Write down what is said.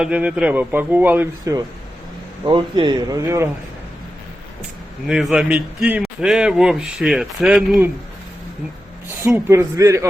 Де не треба, пакували все. Окей, розібрався. Незамітім. Це вообще, це ну супер звір.